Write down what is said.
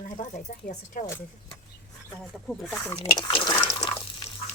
नाही भाजायचा, हे असं ठेवायचं. आता खोबरं टाकून घेऊया.